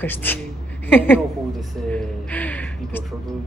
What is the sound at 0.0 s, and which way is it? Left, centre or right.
A woman's voice, centre.